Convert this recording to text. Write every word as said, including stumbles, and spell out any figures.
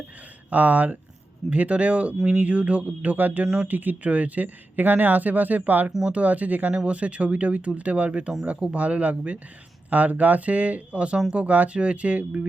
আর ভেতরেও mini zoo ঢোকার জন্য টিকিট রয়েছে। এখানে আশেপাশে পার্ক মতো আছে, যেখানে বসে ছবি টবি তুলতে পারবে তোমরা, খুব ভালো লাগবে। আর গাছে অসংখ্য গাছ রয়েছে।